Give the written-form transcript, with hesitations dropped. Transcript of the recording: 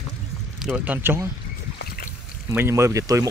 យកអត់តន់ចុះមិញមើលពីកតុយមុខ។